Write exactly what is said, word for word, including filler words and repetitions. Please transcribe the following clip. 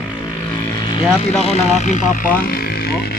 Ihatid ako ng aking papa. Oh.